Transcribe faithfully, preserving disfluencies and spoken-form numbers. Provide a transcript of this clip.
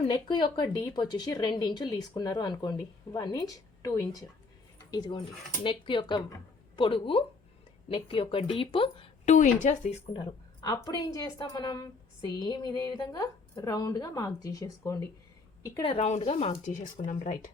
Neck యొక్క deep వచ్చేసి రెండు ఇంచులు తీసుకున్నారు అనుకోండి, one inch two inch. ఇదిగోండి నెక్ యొక్క పొడుగు, నెక్ యొక్క deep two inches తీసుకున్నారు. అప్పుడు ఏం చేస్తాం మనం, సేమ్ ఇదే విధంగా రౌండ్గా మార్క్ చేసేసుకోండి. ఇక్కడ రౌండ్గా మార్క్ చేసేసుకున్నాం, రైట్.